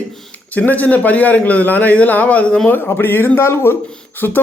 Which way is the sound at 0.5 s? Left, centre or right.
Left.